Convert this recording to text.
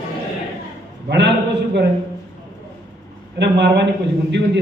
ઘણા લોકો શું કરે? એને મારવાની કોશિશ, ઊંધી ઊંધી.